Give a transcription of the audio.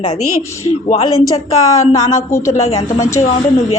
అది వాళ్ళు ఎంచక్క నానా కూతురులాగా ఎంత మంచిగా ఉంటే నువ్వు.